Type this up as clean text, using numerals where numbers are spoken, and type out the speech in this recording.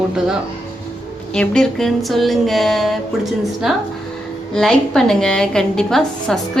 Photo தான். எப்படி இருக்குன்னு சொல்லுங்கள். பிடிச்சிருந்துச்சுன்னா லைக் பண்ணுங்கள், கண்டிப்பாக சப்ஸ்கிரைப்.